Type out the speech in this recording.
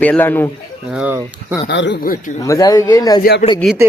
પેલાનું. હા, સારું ગોઠવ્યું. મજા આવી ગઈ ને? હજી આપણે ગીતે.